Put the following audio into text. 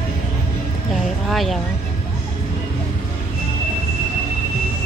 Ya, ya va.